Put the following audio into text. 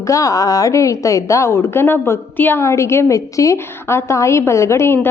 ಹಾಡು ಹೇಳ್ತಾ ಇದ್ದ. ಆ ಹುಡುಗನ ಭಕ್ತಿಯ ಹಾಡಿಗೆ ಮೆಚ್ಚಿ ಆ ತಾಯಿ ಬಲಗಡೆಯಿಂದ.